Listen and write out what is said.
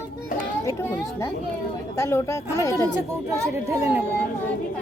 এটা করিস না, তাহলে ওটা খা, এটা আমার তো নিচে কৌটো, সেটা ঢেলে নেবো।